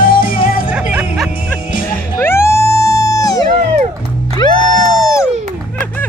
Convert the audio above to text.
Yes, indeed. Woo! Woo!